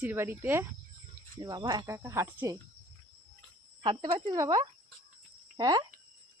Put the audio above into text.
বাড়িতে বাবা একা একা হাঁটছে। হাঁটতে পারছিস বাবা? হ্যাঁ।